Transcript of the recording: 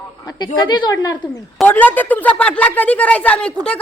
मग ते कधी जोडणार तुम्ही? जोडलं ते तुमचा पाठलाग कधी करायचा आम्ही कुठे?